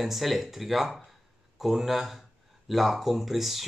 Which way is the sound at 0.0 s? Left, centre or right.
Centre.